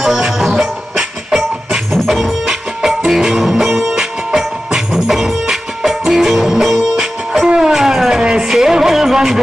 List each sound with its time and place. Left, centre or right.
0.0 s music: centre